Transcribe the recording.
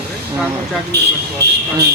Transport charge మీరు కట్టుకోవాలి.